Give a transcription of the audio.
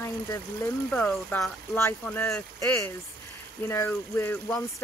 Kind of limbo that life on earth is. You know, we're one